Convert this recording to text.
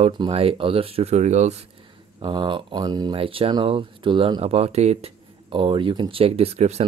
My other tutorials on my channel to learn about it, or you can check description.